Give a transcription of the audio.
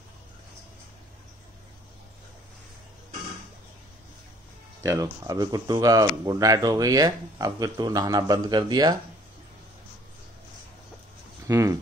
चलो अभी कुट्टू का गुड नाइट हो गई है। अब कुट्टू नहाना बंद कर दिया।